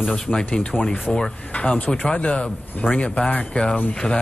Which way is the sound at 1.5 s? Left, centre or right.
Left.